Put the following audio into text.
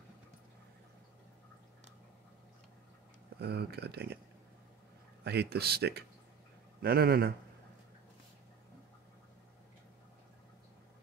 Oh, god dang it. I hate this stick. No, no, no, no.